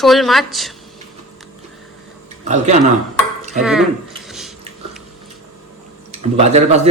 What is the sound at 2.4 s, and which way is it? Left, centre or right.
Speech, centre.